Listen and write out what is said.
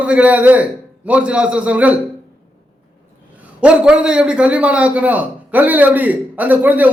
கிடையாது. Morsi Lazarus அவர்கள் ஒரு குழந்தையை எப்படி கல்விமான ஆக்கணும், கல்வியில் எப்படி அந்த குழந்தையை